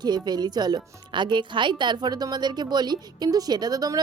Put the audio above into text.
খেয়ে ফেলি, চলো আগে খাই তারপরে তোমাদেরকে বলি, কিন্তু সেটা তো তোমরা।